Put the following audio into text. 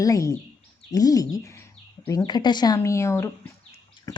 ಇಲ್ಲಿ. ಇಲ್ಲಿ ವೆಂಕಟಸ್ವಾಮಿಯವರು.